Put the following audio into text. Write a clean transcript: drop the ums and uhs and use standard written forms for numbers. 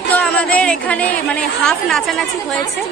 তো আমাদের এখানে মানে হাফ নাচানাচি হয়েছে।